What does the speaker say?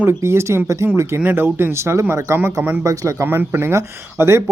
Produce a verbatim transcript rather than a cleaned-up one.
உங்களுக்கு பிஎஸ்டிஎம் பற்றி உங்களுக்கு என்ன டவுட் இருந்துச்சுனாலும் மறக்காமல் கமெண்ட் பாக்ஸில் கமெண்ட் பண்ணுங்கள். அதே.